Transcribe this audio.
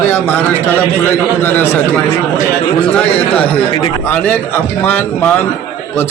या महाराष्ट्राला पुढे घेऊन जाण्यासाठी पुन्हा येत आहे. अनेक अपमान मान.